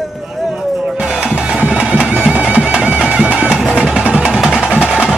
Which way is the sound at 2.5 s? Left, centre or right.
Right.